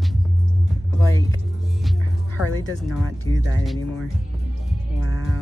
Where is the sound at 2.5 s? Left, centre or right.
Centre.